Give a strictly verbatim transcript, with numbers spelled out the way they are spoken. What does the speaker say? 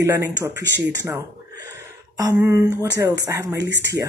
Learning to appreciate now. Um, what else? I have my list here.